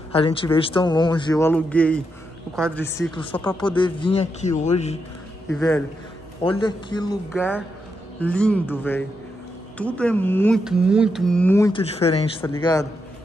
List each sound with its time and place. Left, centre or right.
0.1 s a man's voice: centre
5.5 s a man's voice: centre